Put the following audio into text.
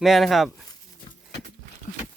แม่นครับ